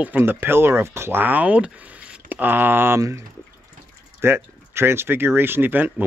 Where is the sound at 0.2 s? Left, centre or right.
Right.